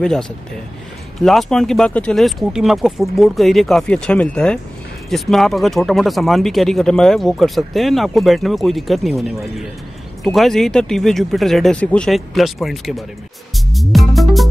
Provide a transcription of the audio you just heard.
जा सकते हैं। लास्ट पॉइंट की बात कर चले, स्कूटी में आपको फुटबोर्ड का एरिया काफ़ी अच्छा मिलता है, जिसमें आप अगर छोटा मोटा सामान भी कैरी करना है वो कर सकते हैं, आपको बैठने में कोई दिक्कत नहीं होने वाली है। तो गाइस यही था TVS Jupiter ZX के कुछ एक प्लस पॉइंट्स के बारे में।